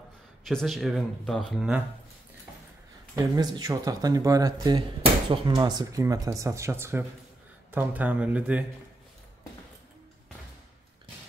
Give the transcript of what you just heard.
Keçək evin daxilinə. Evimiz iki otaqdan ibarətdir. Çox münasib qiymətə satışa çıxıb. Tam təmirlidir.